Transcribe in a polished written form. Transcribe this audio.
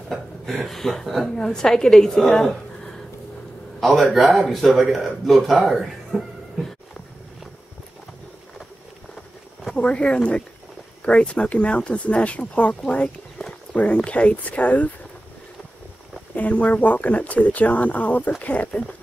You know, take it easy, huh? All that driving and stuff, I got a little tired. Well, we're here in the Great Smoky Mountains National Parkway. We're in Cades Cove, and we're walking up to the John Oliver Cabin.